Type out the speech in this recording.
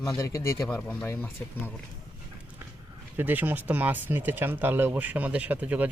আপনাদেরকে দিতে পারবো আমরা এই মাছের পোনাগুলো। যদি এই সমস্ত মাছ নিতে চান তাহলে অবশ্যই আমাদের সাথে যোগাযোগ।